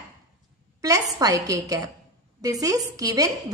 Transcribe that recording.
plus 5k cap. This is given.